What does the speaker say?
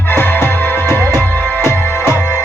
(no speech)